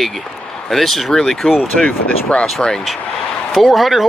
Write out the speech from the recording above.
And this is really cool too for this price range. 400